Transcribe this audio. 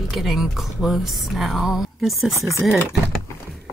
Getting close now. I guess this is it.